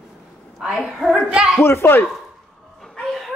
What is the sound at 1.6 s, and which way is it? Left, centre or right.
Speech, left.